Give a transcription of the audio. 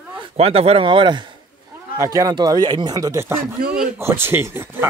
¿Cuántas fueron ahora? Aquí eran todavía. Ay, mirándote esta cochina.